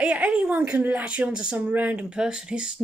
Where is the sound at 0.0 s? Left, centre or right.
Centre.